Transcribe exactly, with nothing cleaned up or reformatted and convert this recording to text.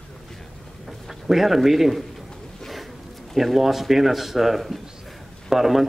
We had a meeting in Los Banos uh, about a month.